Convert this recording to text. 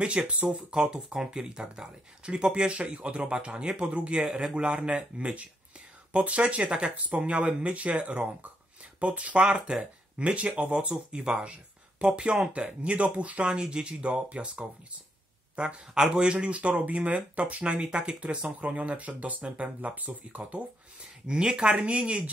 Mycie psów, kotów, kąpiel i tak dalej. Czyli po pierwsze ich odrobaczanie, po drugie regularne mycie. Po trzecie, tak jak wspomniałem, mycie rąk. Po czwarte, mycie owoców i warzyw. Po piąte, niedopuszczanie dzieci do piaskownic. Tak? Albo jeżeli już to robimy, to przynajmniej takie, które są chronione przed dostępem dla psów i kotów. Niekarmienie